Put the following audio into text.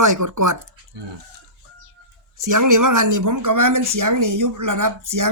อยกอดๆ เสียงนี่ว่าหันนี่ผมก็ว่ามันเสียงนี่อยู่ระดับเสียง